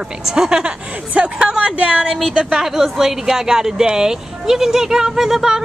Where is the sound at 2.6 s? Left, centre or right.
Centre.